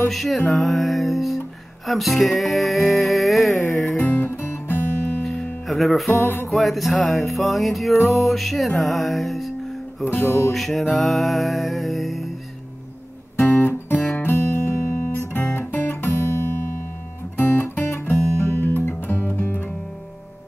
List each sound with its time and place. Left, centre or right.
0.1 s music: centre
4.0 s music: left
5.7 s music: centre
6.2 s music: left
6.5 s music: centre
10.2 s music: left
10.5 s music: centre
13.5 s guitar: left
14.1 s music: left
15.3 s guitar: left
17.4 s music: left
17.9 s guitar: left